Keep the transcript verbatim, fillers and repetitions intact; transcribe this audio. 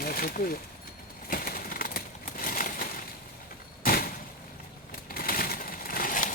చెప్పు.